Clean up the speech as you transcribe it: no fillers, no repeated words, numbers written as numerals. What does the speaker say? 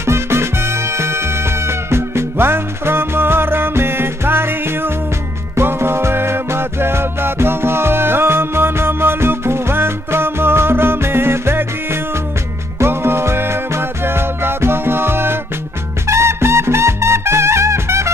Wan tron moro mi e kari yu. Kongo we, Matilda, kongo we. Nomo nomo luku, wan tron moro mi e begi yu. Kongo we, Matilda, kongo we.